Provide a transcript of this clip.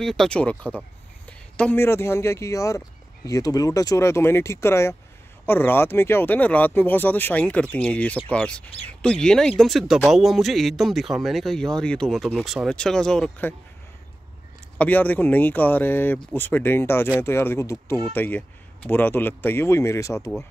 ये टच हो रखा था। तब मेरा ध्यान गया कि यार ये तो बिल्कुल टच हो रहा है, तो मैंने ठीक कराया। और रात में क्या होता है ना, रात में बहुत ज़्यादा शाइन करती हैं ये सब कार्स, तो ये ना एकदम से दबा हुआ मुझे एकदम दिखा। मैंने कहा यार ये तो मतलब नुकसान अच्छा खासा हो रखा है। अब यार देखो नई कार है, उस पर डेंट आ जाए तो यार देखो दुख तो होता ही है, बुरा तो लगता ही है, वही मेरे साथ हुआ।